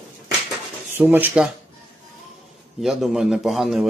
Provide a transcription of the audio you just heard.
Сумочка. Я думаю, непоганий.